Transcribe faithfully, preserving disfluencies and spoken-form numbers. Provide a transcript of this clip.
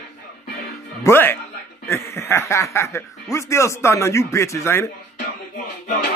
But we still stunning on you bitches, ain't it?